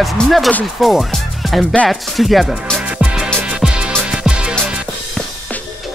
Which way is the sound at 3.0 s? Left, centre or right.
Right.